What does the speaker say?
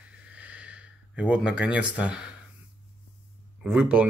И вот, наконец-то, выполнил.